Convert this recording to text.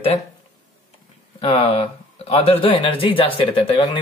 ಅದರದ್ದು ಎನರ್ಜಿ ಜಾಸ್ತಿ ಇರುತ್ತೆ ಅಂತ. ಇವಾಗ ನೀವು.